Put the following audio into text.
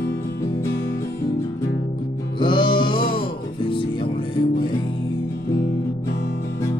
Love is the only way.